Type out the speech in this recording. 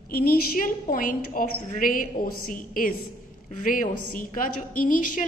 Initial point of ray OC is, ray OC का जो initial